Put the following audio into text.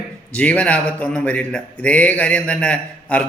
ജീവനാപത്തൊന്നും വരില്ല. ഇതേ കാര്യം തന്നെ.